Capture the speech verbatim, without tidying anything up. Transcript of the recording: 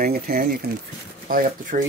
Orangutan, you can fly up the tree.